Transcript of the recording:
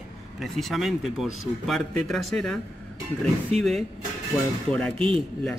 Precisamente por su parte trasera recibe por aquí la